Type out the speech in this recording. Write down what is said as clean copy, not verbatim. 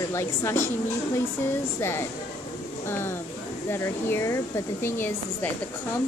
Like sashimi places that are here, but the thing is that the